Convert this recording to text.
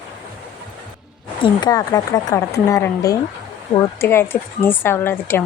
ఇంకా అక్కడక్కడ కడుతున్నారండి, పూర్తిగా అయితే ఫినిష్ అవ్వలేదు.